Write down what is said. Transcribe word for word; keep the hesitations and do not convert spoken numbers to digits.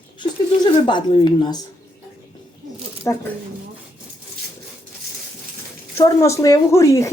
Щось ти дуже вибадливий у нас. Так. Чорнослив, горіхи.